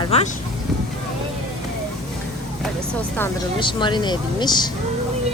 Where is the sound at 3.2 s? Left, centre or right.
Centre.